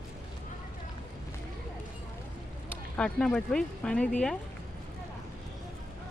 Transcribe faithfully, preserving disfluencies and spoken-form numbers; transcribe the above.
काटना मत भाई, मैंने दिया है।